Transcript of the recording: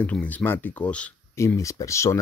Numismáticos y mis personas.